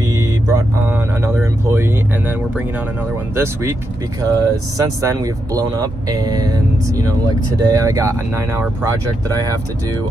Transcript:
We brought on another employee, and then we're bringing on another one this week because since then we've blown up, and you know, like today I got a 9-hour project that I have to do.